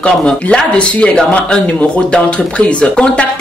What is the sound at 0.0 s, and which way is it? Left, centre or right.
Speech, centre.